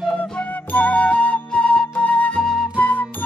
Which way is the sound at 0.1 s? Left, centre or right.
Left.